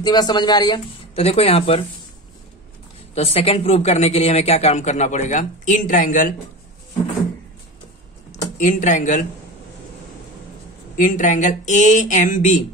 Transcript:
इतनी बात समझ में आ रही है? तो देखो यहाँ पर, तो सेकंड प्रूव करने के लिए हमें क्या काम करना पड़ेगा, in triangle AMB।